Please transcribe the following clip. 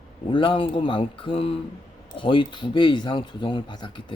올라간 것만큼 거의 2배 이상 조정을 받았기 때문에.